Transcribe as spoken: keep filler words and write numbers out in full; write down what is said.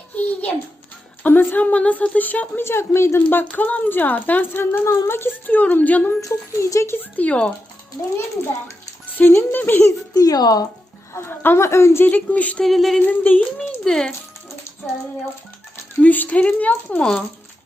Yiyeyim. Ama sen bana satış yapmayacak mıydın bakkal amca? Ben senden almak istiyorum. Canım çok yiyecek istiyor. Benim de. Senin de mi istiyor? Ama öncelik müşterilerinin değil miydi? Müşterim yok. Müşterin yok mu?